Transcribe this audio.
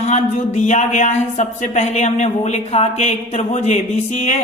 यहाँ जो दिया गया है सबसे पहले हमने वो लिखा कि एक त्रिभुज ABC है।